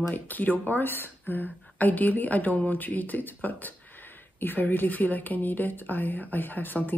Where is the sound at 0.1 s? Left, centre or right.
Left.